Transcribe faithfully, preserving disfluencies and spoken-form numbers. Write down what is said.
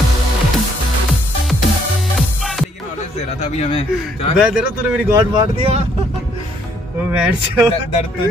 लेकिन नॉलेज दे रहा था अभी हमें। मैं तेरा तूने मेरी गॉड मार दिया। वो बैठ जाओ। दर्द तो।